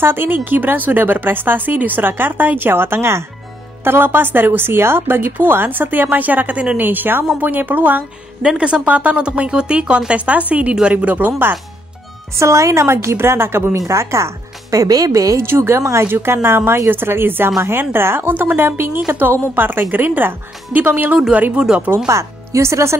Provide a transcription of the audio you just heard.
Saat ini Gibran sudah berprestasi di Surakarta, Jawa Tengah. Terlepas dari usia, bagi Puan, setiap masyarakat Indonesia mempunyai peluang dan kesempatan untuk mengikuti kontestasi di 2024. Selain nama Gibran Rakabuming Raka, PBB juga mengajukan nama Yusril Ihza Mahendra untuk mendampingi Ketua Umum Partai Gerindra di Pemilu 2024. Yusril